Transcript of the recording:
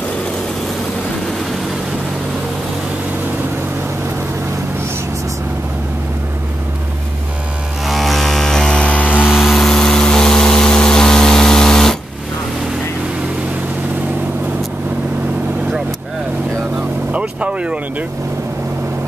How much power are you running, dude?